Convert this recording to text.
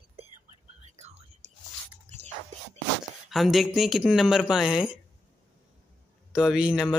हम देखते हैं कितने नंबर पर आए हैं। तो अभी नंबर।